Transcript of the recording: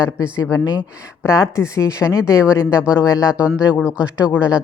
ಅರ್ಪಿಸಿ ಬನ್ನಿ, ಪ್ರಾರ್ಥಿಸಿ. ಶನಿ ದೇವರಿಂದ ಬರುವ ಎಲ್ಲ ತೊಂದರೆಗಳು ಕಷ್ಟಗಳೆಲ್ಲ.